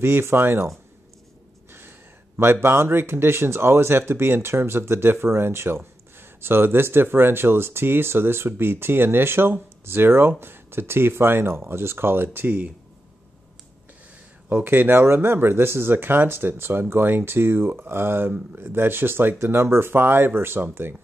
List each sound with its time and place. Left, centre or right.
0.0 s speech: right
1.7 s speech: right
14.5 s speech: right